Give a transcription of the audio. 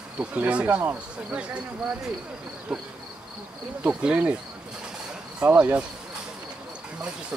Το κλείνεις. Το κλείνεις. Καλά, γεια σου.